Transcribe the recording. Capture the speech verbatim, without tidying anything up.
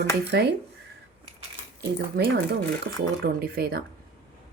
Twenty five. இதுவுமே வந்து உங்களுக்கு four twenty five தான்.